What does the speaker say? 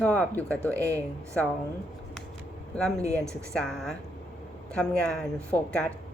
ชอบอยู่กับตัวเอง 2. ร่ำเรียนศึกษา ทำงานโฟกัส